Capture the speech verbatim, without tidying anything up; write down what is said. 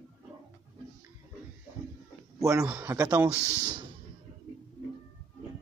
Bueno, acá estamos.